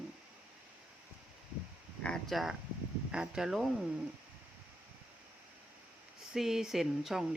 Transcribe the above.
อาจจะลง สี่เส้นช่อง